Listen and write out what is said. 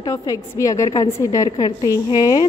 Of x भी अगर consider करते हैं।